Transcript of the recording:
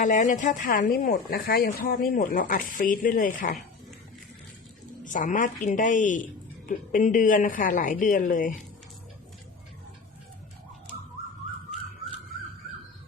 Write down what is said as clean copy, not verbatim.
แล้วเนี่ยถ้าทานไม่หมดนะคะ ยังทอดไม่หมดเราอัดฟรีซไว้เลยค่ะ สามารถกินได้ เป็นเดือนนะคะ หลายเดือนเลย